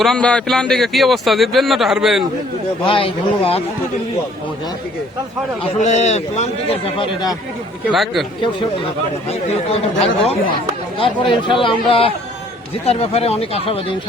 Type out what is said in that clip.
কোরআন ভাই, প্লান্টিকে কি অবস্থা, জিতবেন না তো হারবেন? ভাই ধন্যবাদ আমাকে। আসলে প্লান্টিকের ব্যাপার এটা কেউ ভাগ্য। কেউ সেও দিতে পারে না ভাই, যেহেতু এটা ভাগ্য। তারপরে ইনশাল্লাহ আমরা জিতার ব্যাপারে অনেক আশাবাদী।